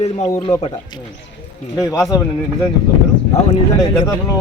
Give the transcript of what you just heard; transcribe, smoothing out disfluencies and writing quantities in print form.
లేదు మా ఊరు లోపల. అంటే వాస్తవం నిజం చెప్తారు మీరు? అవును, నిజంగా. గతంలో.